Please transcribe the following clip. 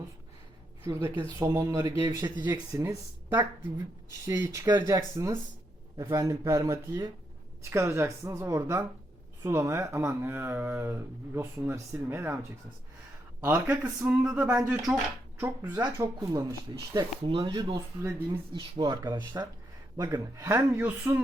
Şuradaki somonları gevşeteceksiniz. Tak şeyi çıkaracaksınız. Efendim permatiği çıkaracaksınız. Oradan sulamaya, aman yosunları silmeye devam edeceksiniz. Arka kısmında da bence çok çok güzel, çok kullanışlı. İşte kullanıcı dostu dediğimiz iş bu arkadaşlar. Bakın hem yosun